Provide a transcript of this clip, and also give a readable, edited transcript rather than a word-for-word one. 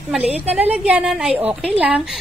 Maliit na lalagyanan ay okay lang.